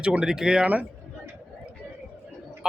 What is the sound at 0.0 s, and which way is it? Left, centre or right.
Speech, centre.